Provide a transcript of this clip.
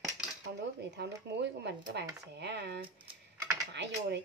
Thau nước thì thau nước muối của mình các bạn sẽ thải vô để.